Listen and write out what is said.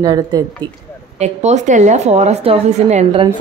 അടുത്തെത്തി. Check post അല്ല, forest ഓഫീസിന്റെ എൻട്രൻസ്.